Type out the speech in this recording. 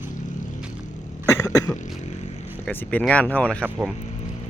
ก็สิเป็นงานเฮานะครับผม